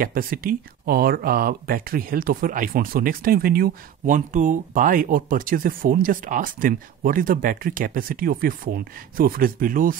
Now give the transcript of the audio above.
Capacity or battery health of your iPhone. So next time when you want to buy or purchase a phone, just ask them what is the battery capacity of your phone. So if it is below